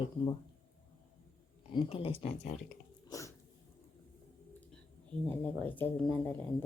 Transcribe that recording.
കുടിക്കുമ്പോൾ എനിക്കെല്ലാം ഇഷ്ടമാണ് ചായ കുടിക്കാൻ. ഈ നല്ല കുഴച്ച തിന്നാണ്ടല്ലോ. എന്ത്.